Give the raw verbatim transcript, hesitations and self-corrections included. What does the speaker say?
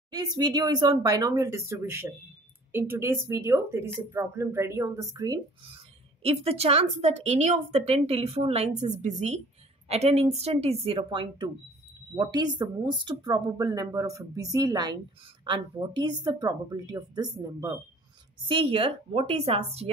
Today's video is on binomial distribution. In today's video, there is a problem ready on the screen. If the chance that any of the ten telephone lines is busy at an instant is zero point two, what is the most probable number of a busy line and what is the probability of this number? See here, what is asked here.